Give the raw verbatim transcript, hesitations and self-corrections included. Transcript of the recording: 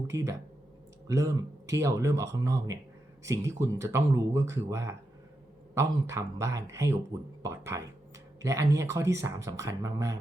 ที่แบบ เริ่มเที่ยวเริ่มออกข้างนอกเนี่ยสิ่งที่คุณจะต้องรู้ก็คือว่า ต้องทำบ้านให้อบอุ่นปลอดภัย และอันนี้ข้อที่ สามสำคัญมากๆ